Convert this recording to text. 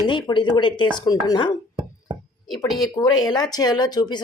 ఇప్పుడు ఇది కూడా ఎత్తేసుకుంటున్నా. ఇప్పుడు ఈ కూర ఎలా చేయాలో.